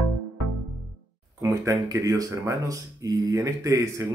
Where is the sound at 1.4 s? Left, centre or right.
Right.